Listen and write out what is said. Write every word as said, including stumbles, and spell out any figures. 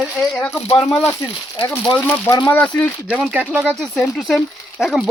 এ- এরকম বর্মালা সিল্ক, এরকম বর্মা বর্মালা সিল্ক যেমন ক্যাটলগ আছে, same to same এরকম।